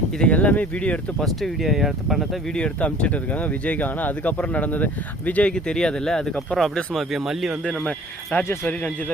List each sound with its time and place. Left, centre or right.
0.3 s speech: left
1.2 s speech: centre
2.6 s speech: left
5.5 s speech: centre
6.9 s speech: centre
7.9 s speech: left